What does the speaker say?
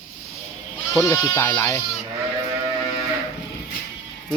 คนก็สิตายหลาย